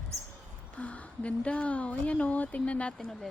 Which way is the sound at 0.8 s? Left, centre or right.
Left.